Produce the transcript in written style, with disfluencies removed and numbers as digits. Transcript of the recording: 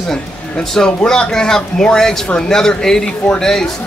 And so we're not going to have more eggs for another 84 days.